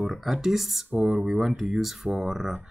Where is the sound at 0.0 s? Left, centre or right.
Centre.